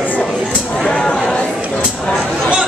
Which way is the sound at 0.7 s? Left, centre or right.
Centre.